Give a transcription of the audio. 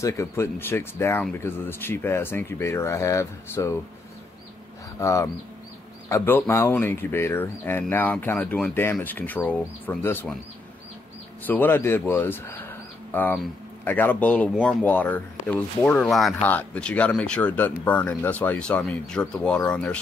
Sick of putting chicks down because of this cheap ass incubator I have. So I built my own incubator, and now I'm kind of doing damage control from this one. So what I did was I got a bowl of warm water. It was borderline hot, but you got to make sure it doesn't burn him. That's why you saw me drip the water on there.